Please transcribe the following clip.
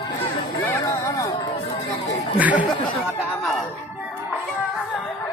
Ada amal.